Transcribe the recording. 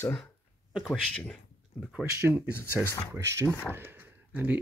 A question. The question is a Tesla question, and it